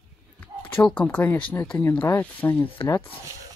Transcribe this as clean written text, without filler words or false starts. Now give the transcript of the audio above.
Пчелкам, конечно, это не нравится, они злятся.